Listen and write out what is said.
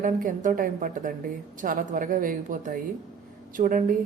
ఎంతో టైం పట్టదండి, చాలా త్వరగా వేగిపోతాయి. చూడండి.